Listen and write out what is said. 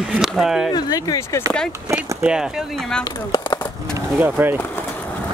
All right. Licorice, because skunk tape filled in your mouth though. Here you go, Freddie.